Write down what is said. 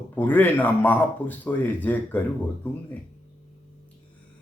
પૂર્વેના મહાપુરુષોએ જે કર્યું હતું ને.